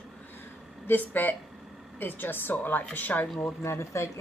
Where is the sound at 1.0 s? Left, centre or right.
Left.